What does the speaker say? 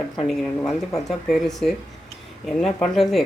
Cut பண்ணிக்கிறேன்னு வந்து பார்த்தா பெருசு. என்ன பண்ணுறது?